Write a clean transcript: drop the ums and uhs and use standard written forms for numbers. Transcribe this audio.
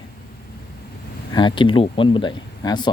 หากินลูกมันบ่ได้หาส